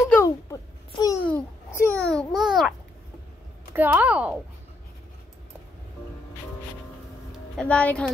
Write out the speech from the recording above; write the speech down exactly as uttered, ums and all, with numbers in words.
Go, three, two, one, go. Everybody come.